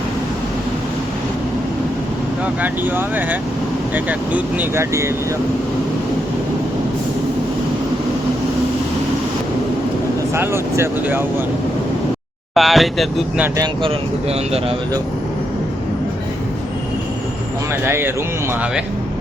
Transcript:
તો ગાડીઓ આવે છે, એક એક દૂધની ગાડી આવી. જો, તો ચાલુ જ છે બધું આવવાનું. આ રીતે દૂધના ટેન્કરો ને બધું અંદર આવે. જો, અમે જઈએ રૂમમાં આવે.